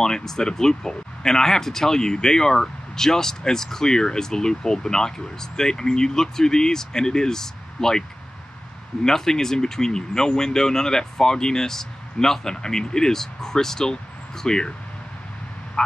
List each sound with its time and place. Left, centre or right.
0.0 s speech: centre
9.0 s speech: centre